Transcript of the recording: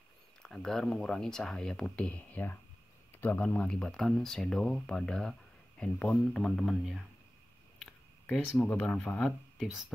agar mengurangi cahaya putih ya. Itu akan mengakibatkan shadow pada handphone teman-teman ya. Oke, semoga bermanfaat tips.